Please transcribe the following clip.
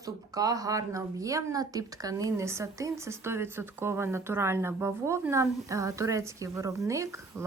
Цупка, гарна, об'ємна, тип тканини сатин, це 100% натуральна бавовна, турецький виробник.